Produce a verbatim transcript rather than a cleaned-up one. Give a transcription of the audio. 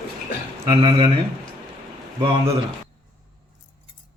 అన్నాను కానీ బాగుంది వదిన.